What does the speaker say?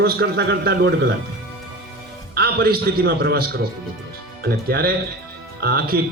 Cross કરતા કરતા 1.5 કલાક. આ પરિસ્થિતિમાં પ્રવાસ કરવો ખૂબ અઘરો છે. અને ત્યારે આ આખી